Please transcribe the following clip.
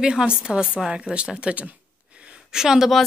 Bir hamsi tavası var arkadaşlar Tac'ın. Şu anda bazı